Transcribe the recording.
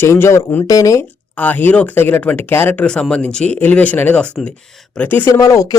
Change over ఉంటేనే ఆ హీరోకి తగినటువంటి క్యారెక్టర్కి సంబంధించి ఎలివేషన్ అనేది వస్తుంది. ప్రతి సినిమాలో ఒకే